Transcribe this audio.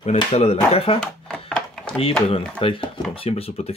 Bueno, ahí está lo de la caja. Y pues bueno, trae como siempre su protección.